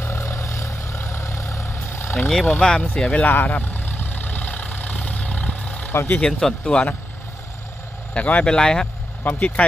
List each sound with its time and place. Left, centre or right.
0.0 s vehicle: left
1.7 s vehicle: left
2.1 s speech: centre
2.6 s speech: left
3.3 s vehicle: left
5.9 s speech: left
6.2 s speech: centre
8.1 s speech: left
9.3 s speech: left